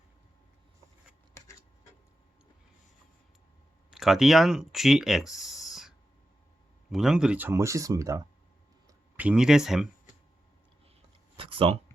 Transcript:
가디안 GX. 문양들이 참 멋있습니다. 비밀의 샘. 특성.